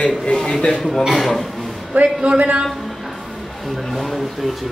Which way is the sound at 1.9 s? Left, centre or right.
Right.